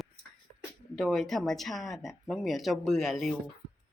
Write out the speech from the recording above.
โดยธรรมชาติน่ะน้องเหมียวจะเบื่อเร็ว